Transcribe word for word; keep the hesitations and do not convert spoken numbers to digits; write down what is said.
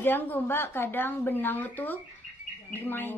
Ganggu Mbak, kadang benang itu dimain.